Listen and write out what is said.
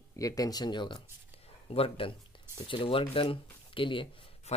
ये टेंशन जो होगा। वर्क डन, तो चलो वर्क डन के लिए।